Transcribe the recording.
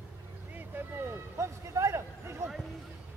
Tempo. Komm, es geht weiter. Nicht rum.